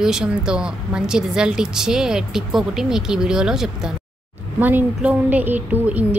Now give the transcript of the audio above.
సొల్యూషన్తో మంచి రిజల్ట్ ఇచ్చే టిప్ ఒకటి మీకు ఈ వీడియోలో చెప్తాను. మన ఇంట్లో ఉండే ఈ 2.